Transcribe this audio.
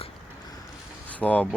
Слава Богу.